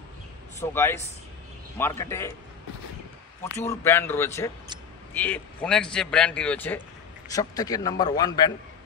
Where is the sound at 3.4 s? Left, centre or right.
Centre.